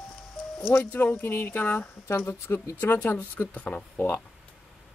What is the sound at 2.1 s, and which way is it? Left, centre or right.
Speech, left.